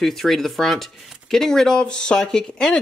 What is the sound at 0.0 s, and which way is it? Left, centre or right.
Speech, centre.